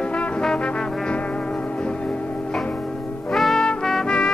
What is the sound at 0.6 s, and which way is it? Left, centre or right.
Trombone, left.